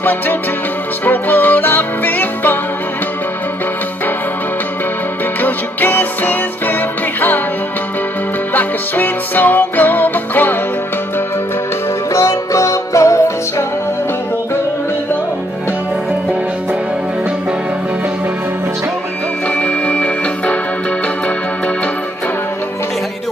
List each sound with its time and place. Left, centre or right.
1.0 s music: left
5.4 s music: left
8.5 s music: left
12.1 s music: left
19.6 s music: left